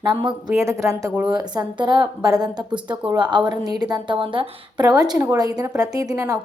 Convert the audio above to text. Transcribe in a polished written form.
ನಮ್ಮ ವೇದ ಗ್ರಂಥಗಳು, ಸಂತರ ಬರೆದಂಥ ಪುಸ್ತಕಗಳು, ಅವರು ನೀಡಿದಂಥ ಒಂದು ಪ್ರವಚನಗಳು, ಇದನ್ನು ಪ್ರತಿದಿನ ನಾವು.